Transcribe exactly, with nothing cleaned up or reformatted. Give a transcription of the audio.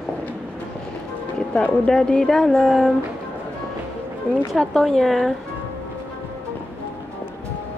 Kita udah di dalam. Ini chatonya.